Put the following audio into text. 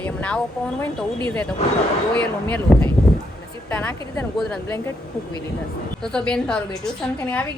એમને આવો પવન હોય ને તો ઉડી જાય, તો ધોયેલું મેલું થાય. અને સીપટા નાખી દીધા ને ગોદડા બ્લેન્કેટ ફૂંકવી દીધા છે. તો બેન તારું બે ટ્યુશન થઈને આવી.